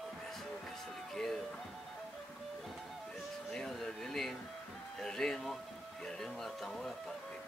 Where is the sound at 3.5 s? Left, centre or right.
Centre.